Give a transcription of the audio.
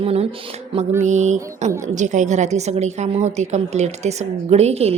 म्हणून मग मी जे काही घरातली सगळी कामं होती कंप्लीट, ते सगळी केली.